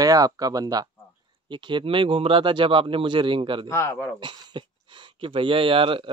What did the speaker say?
गया आपका बंदा, ये खेत में ही घूम रहा था जब आपने मुझे रिंग कर दी। हाँ, बराबर। कि भैया यार।